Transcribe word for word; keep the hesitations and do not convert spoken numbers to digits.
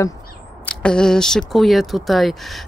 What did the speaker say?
Szykuję tutaj.